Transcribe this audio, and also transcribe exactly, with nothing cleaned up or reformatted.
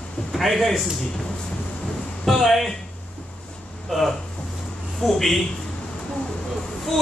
，x 几？二 a 二负 b。负。